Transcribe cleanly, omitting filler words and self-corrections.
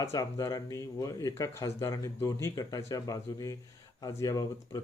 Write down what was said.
5 आमदारांनी व एका खासदारांनी दोन्ही गटाच्या बाजूने आज याबाबत.